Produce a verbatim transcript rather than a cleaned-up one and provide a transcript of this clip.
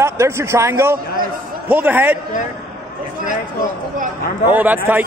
Up, there's your triangle. Nice. Pull the head. Get your ankle. Oh, that's tight.